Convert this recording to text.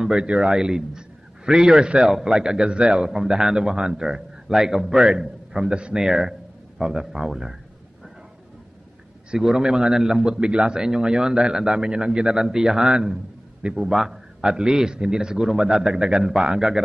To your eyelids. Free yourself like a gazelle from the hand of a hunter, like a bird from the snare of the fowler. Siguro may mga nanlambot bigla sa inyo ngayon dahil ang dami nyo nang ginarantiyahan. Di po ba? At least, hindi na siguro madadagdagan pa ang.